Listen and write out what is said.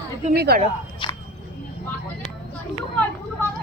তুমি করো।